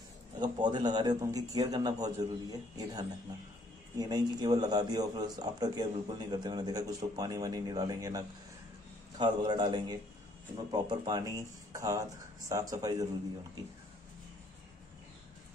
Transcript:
अगर पौधे लगा रहे हो तो उनकी केयर करना बहुत ज़रूरी है, ये ध्यान रखना। ये नहीं कि केवल लगा दिया और फिर आफ्टर केयर बिल्कुल नहीं करते। मैंने देखा कुछ लोग पानी वानी नहीं डालेंगे ना खाद वगैरह डालेंगे, उनमें प्रॉपर पानी, खाद, साफ सफाई ज़रूरी है उनकी।